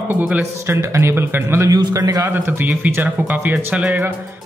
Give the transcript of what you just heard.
आपको Google assistant enable कर मतलब यूज़ करने का आदत है तो ये फीचर आपको काफ़ी अच्छा लगेगा।